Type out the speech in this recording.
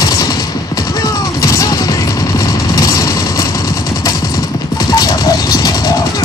Reloading! Cover me! Care package inbound.